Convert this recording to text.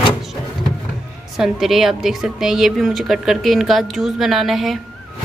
संतरे आप देख सकते हैं, ये भी मुझे कट करके इनका जूस बनाना है।